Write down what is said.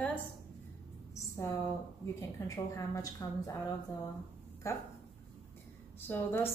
So you can control how much comes out of the cup. So the